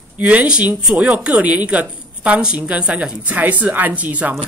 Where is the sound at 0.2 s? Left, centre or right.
Centre.